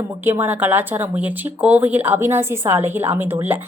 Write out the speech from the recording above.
முக்கியமான கலாச்சார முயற்சி கோவையில் அவிநாசி சாலையில் அமைந்துள்ள.